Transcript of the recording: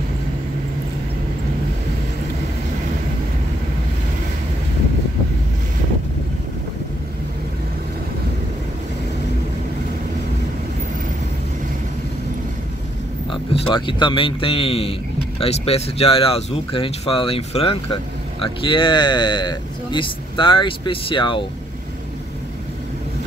Ah, pessoal, aqui também tem a espécie de área azul que a gente fala em Franca. Aqui é Star Especial.